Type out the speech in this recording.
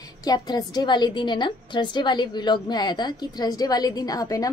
कि आप थर्सडे वाले दिन है ना, थर्सडे वाले व्लॉग में आया था कि थर्सडे वाले दिन आप है ना।